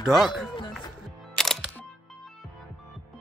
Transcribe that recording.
Dark.